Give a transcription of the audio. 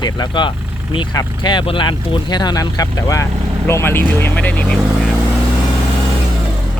ร็จแล้วก็มีขับแค่บนลานปูนแค่เท่านั้นครับ แต่ว่าลงมารีวิวยังไม่ได้รีวิวนะครับ